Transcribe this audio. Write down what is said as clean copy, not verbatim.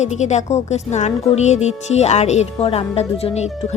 এদিকে দেখো ওকে স্নান করিয়ে দিচ্ছি, আর এরপর আমরা দুজনে একটুখানি।